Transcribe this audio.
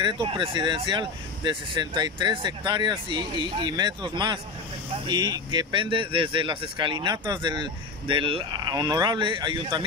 Decreto presidencial de 63 hectáreas y metros más, y que pende desde las escalinatas del honorable ayuntamiento.